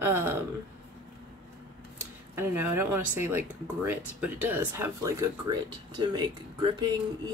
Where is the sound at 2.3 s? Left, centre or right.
Centre.